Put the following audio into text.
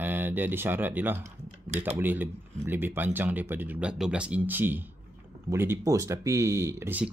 Dia ada syarat dia lah. Dia tak boleh lebih panjang daripada 12 inci. Boleh dipost, tapi risiko.